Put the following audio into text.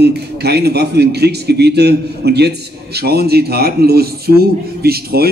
Keine Waffen in Kriegsgebiete. Und jetzt schauen sie tatenlos zu, wie Streu.